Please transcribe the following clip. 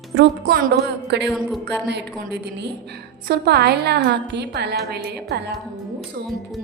ರುಬ್ಕೊಂಡು ಈ ಕಡೆ ಒಂದು ಕುಕ್ಕರ್ನ ಇಟ್ಕೊಂಡಿದ್ದೀನಿ. ಸ್ವಲ್ಪ ಆಯಿಲ್ನ ಹಾಕಿ ಪಲಾವ್ ಎಲೆ, ಪಲಾವ್ ಹೂವು, ಸೋಂಪು.